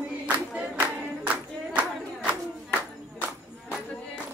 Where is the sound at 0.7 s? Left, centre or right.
Centre.